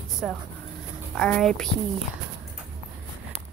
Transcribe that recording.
So, RIP.